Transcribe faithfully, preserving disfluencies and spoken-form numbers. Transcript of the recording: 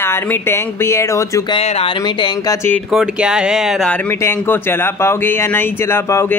Army tank भी add हो चुका है। और आर्मी टैंक का चीट कोड क्या है और आर्मी टैंक को चला पाओगे या नहीं चला पाओगे।